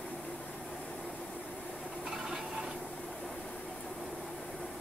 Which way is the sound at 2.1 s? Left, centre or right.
Centre.